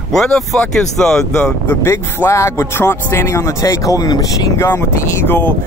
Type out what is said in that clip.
Where the fuck is the big flag with Trump standing on the tank holding the machine gun with the eagle?